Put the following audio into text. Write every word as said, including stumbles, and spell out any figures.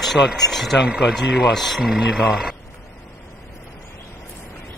주차장까지 왔습니다.